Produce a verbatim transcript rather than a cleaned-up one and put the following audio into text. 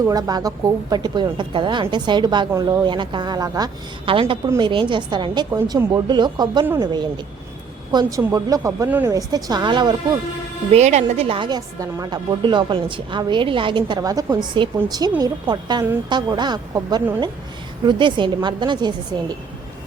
కూడా బాగా కొవ్వు పట్టిపోయి ఉంటుంది కదా, అంటే సైడ్ భాగంలో వెనక అలాగా. అలాంటప్పుడు మీరు ఏం చేస్తారంటే కొంచెం బొడ్డులో కొబ్బరి నూనె వేయండి. కొంచెం బొడ్డులో కొబ్బరి నూనె వేస్తే చాలా వరకు వేడి అన్నది లాగేస్తుంది అనమాట బొడ్డు లోపల నుంచి. ఆ వేడి లాగిన తర్వాత కొంచెంసేపు ఉంచి మీరు పొట్ట అంతా కూడా ఆ కొబ్బరి నూనె రుద్దేసేయండి, మర్దన చేసేసేయండి.